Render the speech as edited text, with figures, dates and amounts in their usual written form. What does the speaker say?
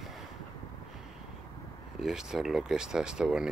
Y esto es lo que está esto bonito.